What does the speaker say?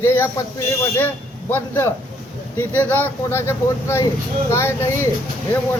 ते या पतपिढीमध्ये बंद, तिथे जा, कोणाचे फोन नाही, काय नाही. हे.